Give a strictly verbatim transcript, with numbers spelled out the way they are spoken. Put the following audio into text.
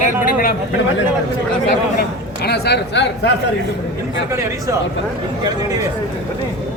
ಬಿಡಿ ಮೇಡಮ್, ಅಣ್ಣ, sir sir. Sir sir.